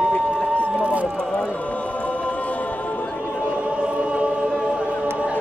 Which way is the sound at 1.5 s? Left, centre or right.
Left.